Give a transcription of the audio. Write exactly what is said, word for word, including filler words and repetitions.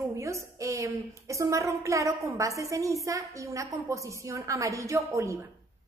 Rubios. Eh, es un marrón claro con base ceniza y una composición amarillo oliva.